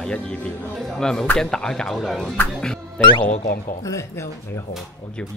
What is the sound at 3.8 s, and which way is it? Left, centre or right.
Speech, left.